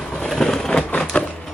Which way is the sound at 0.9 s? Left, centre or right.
Left.